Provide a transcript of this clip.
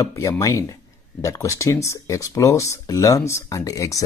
A mind that questions, explores, learns and excels.